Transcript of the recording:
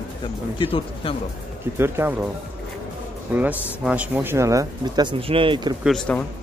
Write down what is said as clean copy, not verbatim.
2.4 kamroq. 2.4 kamroq. Xullas, mana shu mashinalar, bittasini shunday kirib ko'rsataman.